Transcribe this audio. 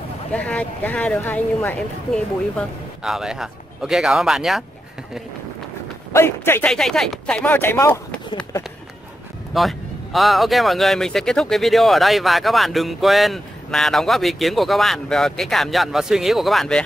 Cả hai đều hay nhưng mà em thích nghe Bùi Vân. À vậy hả? Ok, cảm ơn bạn nhé. Ê, chạy chạy chạy chạy, chạy mau chạy mau. Rồi, ok mọi người, mình sẽ kết thúc cái video ở đây và các bạn đừng quên là đóng góp ý kiến của các bạn về cái cảm nhận và suy nghĩ của các bạn về.